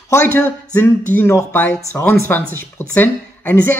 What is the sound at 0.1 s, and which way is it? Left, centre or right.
Speech, left.